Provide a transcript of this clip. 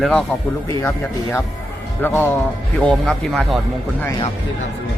แล้วก็ขอบคุณลูกพี่ครับพี่จติครับ แล้วก็พี่โอมครับที่มาถอดมงคลให้ครับ ที่ทำสนุน